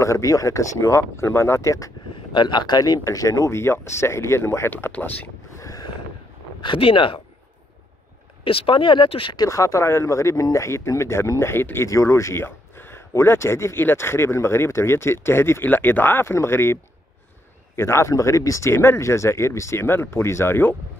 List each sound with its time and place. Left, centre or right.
0.0 s speech: left
2.3 s speech: left
5.6 s a sound: left
6.6 s speech: left
8.6 s speech: left
9.4 s speech: left
17.7 s speech: left